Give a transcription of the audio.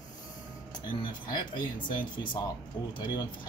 ان في حياة اي إنسان في صعاب، وتقريبا في.